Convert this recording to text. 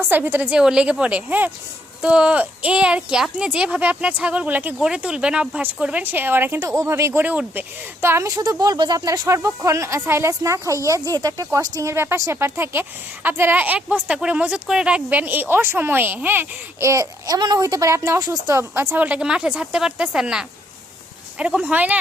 বস্তার ভিতরে যে ও লেগে পড়ে। হ্যাঁ, তো এই আর কি, আপনি যেভাবে আপনার ছাগলগুলোকে গড়ে তুলবেন, অভ্যাস করবেন, ওরা কিন্তু ওভাবেই গড়ে উঠবে। তো আমি শুধু বলবো যে আপনারা সর্বক্ষণ সাইলেজ না খাইয়ে, যেহেতু একটা কস্টিংয়ের ব্যাপার স্যাপার থাকে, আপনারা এক বস্তা করে মজুত করে রাখবেন এই অসময়ে। হ্যাঁ, এমনও হইতে পারে আপনি অসুস্থ, ছাগলটাকে মাঠে ছাড়তে পারতেছেন না, এরকম হয় না।